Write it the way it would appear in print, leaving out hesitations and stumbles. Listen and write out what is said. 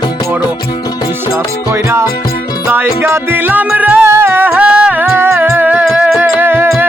বড় বিশ্বাস কইরা জায়গা দিলাম রে।